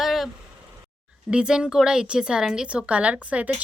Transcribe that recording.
Design కూడా ఇచ్చేసారండి. So colours అయితే.